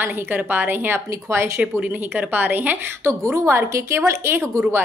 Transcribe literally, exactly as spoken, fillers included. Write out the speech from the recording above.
नहीं कर पा रहे हैं, अपनी ख्वाहिशें पूरी नहीं कर पा रहे हैं, तो गुरुवार के केवल एक गुरुवार।